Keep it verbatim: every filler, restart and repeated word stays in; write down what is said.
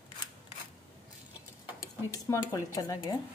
Mix ಮಾಡ್ಕೊಳ್ಳಿ ಚೆನ್ನಾಗಿ.